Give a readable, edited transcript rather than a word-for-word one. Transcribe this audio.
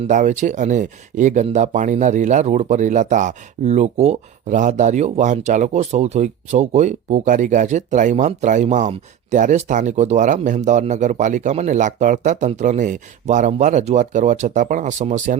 આવે છે અને એ ગંદા પાણીના રેલા રોડ પર રેલાતા લોકો, રાહદારીઓ, વાહન ચાલકો સૌ કોઈ પોકારી ગયા છે, ત્રાહિમામ ત્રાહિમામ. ત્યારે સ્થાનિકો દ્વારા મહેમદાવાદ નગરપાલિકામાં અને લાગતા વળગતા તંત્રને વારંવાર રજૂઆત કરવા છતાં પણ આ સમસ્યા.